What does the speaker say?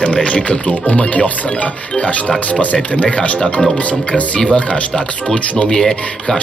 Мрежи като омагьосана, хаштаг спасете ме, хаштаг много съм красива, хаштаг скучно ми е,